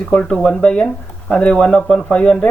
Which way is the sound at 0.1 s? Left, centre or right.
Centre.